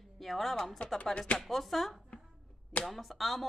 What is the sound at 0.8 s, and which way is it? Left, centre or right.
Speech, left.